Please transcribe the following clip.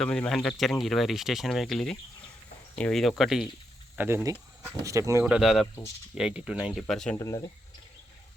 9 manufacturing, 20 registration vehicle ఇది. ఇది ఒక్కటి అది ఉంది. స్టెప్ని కూడా దాదాపు 80 to 90% ఉన్నది.